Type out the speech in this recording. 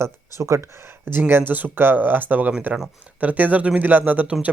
सुकट झिंग्यांचं सुक्का असतं बघा मित्रांनो, तर ते जर तुम्ही दिलात ना तर तुमच्या.